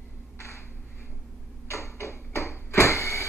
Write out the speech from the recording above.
(no speech)